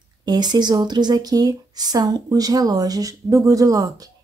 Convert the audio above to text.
Esses outros aqui são os relógios do Good Lock.